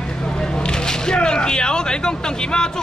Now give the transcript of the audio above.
转去啊！我共你讲，转去妈祖。